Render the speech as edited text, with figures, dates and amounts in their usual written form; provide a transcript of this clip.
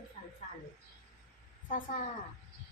สั่นๆ ซ่าๆ